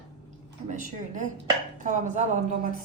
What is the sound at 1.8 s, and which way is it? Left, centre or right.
Speech, right.